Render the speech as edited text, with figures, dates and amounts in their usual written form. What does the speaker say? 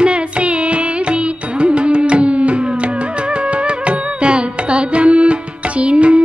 సేవితం తత్పదం.